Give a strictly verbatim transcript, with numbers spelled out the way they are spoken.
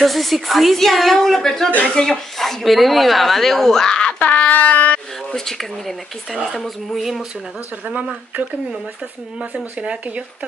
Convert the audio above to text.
Entonces sí existe. Sí, había una persona, pero decía yo, ay, yo miren mi mamá de guapa. Pues chicas, miren, aquí están, estamos muy emocionados, ¿verdad, mamá? Creo que mi mamá está más emocionada que yo.